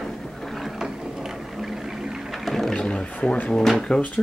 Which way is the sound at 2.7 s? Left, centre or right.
Centre.